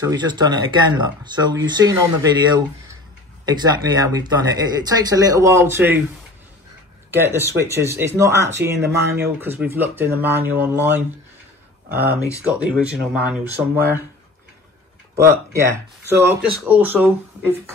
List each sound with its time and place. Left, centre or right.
0.0 s speech: centre
7.1 s speech: centre
12.5 s speech: centre
15.1 s speech: centre